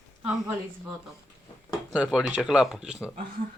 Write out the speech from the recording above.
On woli z wodą. Wolicie chlapać, no.